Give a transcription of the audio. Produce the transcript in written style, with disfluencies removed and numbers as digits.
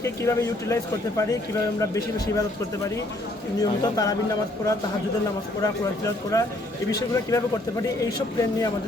কিভাবে ইউটিলাইজ করতে পারি, কিভাবে আমরা বেশি বেশি ইবাদত করতে পারি, নিয়মিত তারাবির নামাজ পড়া, তাহাজ্জুদের নামাজ পড়া, কোরআন তিলাওয়াত করা, এই বিষয়গুলো কীভাবে করতে পারি, এইসব প্ল্যান নিয়ে আমাদের।